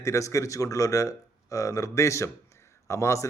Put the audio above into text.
തിരസ്കരിച്ചുകൊണ്ടുള്ളൊരു നിർദ്ദേശം ഹമാസിന്.